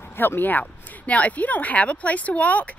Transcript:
Help me out. Now, if you don't have a place to walk,